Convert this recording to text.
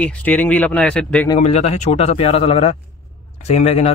Steering wheel अपना ऐसे देखने को मिल जाता है, छोटा सा प्यारा सा लग रहा है, सेम वैगनआर।